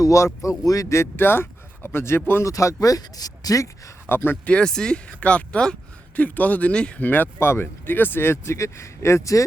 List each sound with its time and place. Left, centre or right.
0.0 s speech: left
2.5 s speech: left
4.1 s speech: left
4.4 s speech: centre
7.3 s speech: left